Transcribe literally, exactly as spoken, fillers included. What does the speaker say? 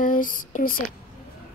Insect.